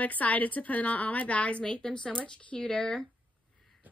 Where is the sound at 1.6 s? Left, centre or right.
Centre.